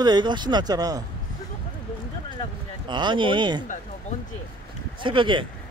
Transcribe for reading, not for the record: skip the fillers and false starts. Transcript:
여기가 훨씬 낫잖아. 술 먹고서 뭐 운전하려고 그러냐. 아니. 먼지 좀 봐, 저 먼지. 새벽에.